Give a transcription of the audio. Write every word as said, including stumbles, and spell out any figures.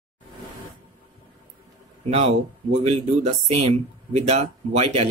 Now we will do the same with the white L E D.